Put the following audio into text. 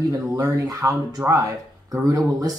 Even learning how to drive, Garuda will listen.